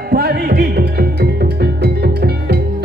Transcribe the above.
Parigi.